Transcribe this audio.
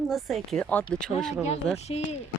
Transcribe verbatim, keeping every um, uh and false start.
Nasıl ekilir adlı çalışmamızı Şeyi.